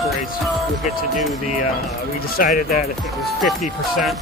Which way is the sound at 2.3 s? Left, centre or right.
Left.